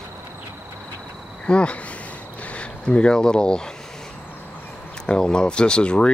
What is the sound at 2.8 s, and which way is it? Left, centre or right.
Speech, centre.